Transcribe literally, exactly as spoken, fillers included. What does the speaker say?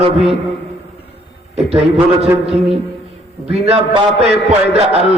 নবী এটাই বলেছেন তিনি, বিনা বাপে পয়দা আল্লাহ।